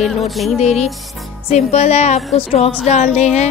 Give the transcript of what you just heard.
Note नहीं दे रही। Simple है, आपको स्ट्रोक्स डालने हैं।